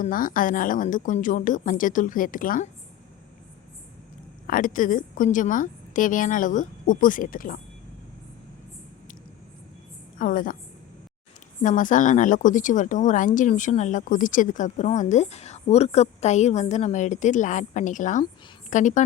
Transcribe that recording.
தான், அதனால் வந்து கொஞ்சோண்டு மஞ்சத்தூள் சேர்த்துக்கலாம். அடுத்தது கொஞ்சமாக தேவையான அளவு உப்பு சேர்த்துக்கலாம். அவ்வளோதான். இந்த மசாலா நல்லா கொதித்து வரட்டும். ஒரு 5 நிமிஷம் நல்லா கொதித்ததுக்கப்புறம் வந்து 1 கப் தயிர் வந்து நம்ம எடுத்து இதில் ஆட் பண்ணிக்கலாம். கண்டிப்பாக.